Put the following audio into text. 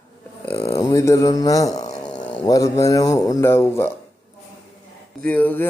വിതരണ വർധനവ് ഉണ്ടാവുക. ഔദ്യോഗിക.